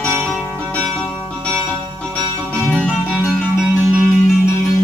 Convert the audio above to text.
(no speech)